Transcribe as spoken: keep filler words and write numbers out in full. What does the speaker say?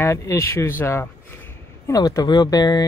Had issues, uh, you know, with the wheel bearing.